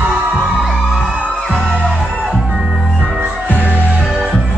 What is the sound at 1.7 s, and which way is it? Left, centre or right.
Music, centre.